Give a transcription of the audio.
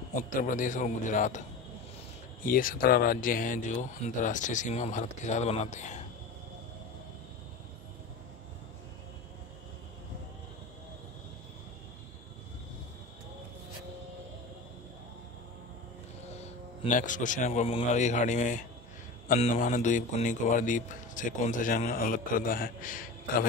उत्तर प्रदेश और गुजरात। ये 17 राज्य हैं जो अंतर्राष्ट्रीय सीमा भारत के साथ बनाते हैं। नेक्स्ट क्वेश्चन है, बंगाल की खाड़ी में अंडमान द्वीप को निकोबार द्वीप से कौन सा चैनल अलग करता है? कावेरी।